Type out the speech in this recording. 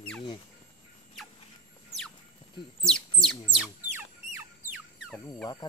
Ini. Kik, kik, kik ni. Kalua.